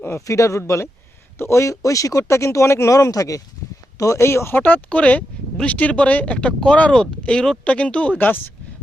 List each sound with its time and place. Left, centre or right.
0.0 s speech: left
4.6 s speech: centre